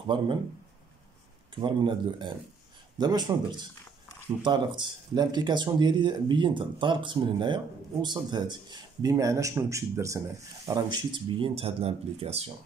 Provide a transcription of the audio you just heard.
كبر من هاد le m. دابا شنو درت؟ انطلقت l'implication ديالي بينت، انطلقت من هنايا ووصلت هادي. بمعنى شنو مشيت درت هنايا؟ راه مشيت بينت هاد l'implication.